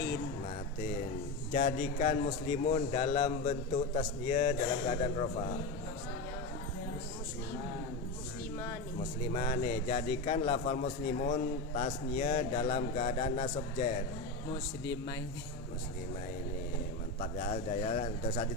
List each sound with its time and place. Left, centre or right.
1.5 s a man's voice: left
9.3 s a man's voice: left
17.2 s a man's voice: left